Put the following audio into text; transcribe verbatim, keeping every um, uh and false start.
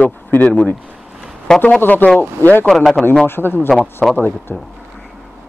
পীরের মুরিদ। প্রথমত যত ইয়ে করে না কেন ইমামের সাথে কিন্তু জামাত সালাত আদায় করতে হবে।